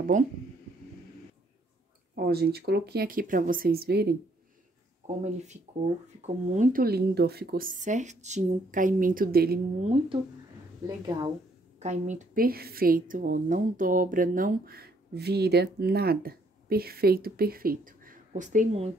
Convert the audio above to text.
Bom? Ó, gente, coloquei aqui pra vocês verem como ele ficou. Ficou muito lindo, ó, ficou certinho o caimento dele, muito legal. Caimento perfeito, ó, não dobra, não vira, nada. Perfeito, perfeito. Gostei muito.